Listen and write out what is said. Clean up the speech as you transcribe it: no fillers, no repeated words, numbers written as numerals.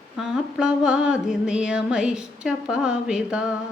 ആപ്ലവാദി നിയമൈശ്ച പാവിത.